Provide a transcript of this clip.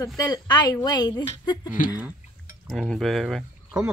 Hotel Ay, güey. Bebé. ¿Cómo?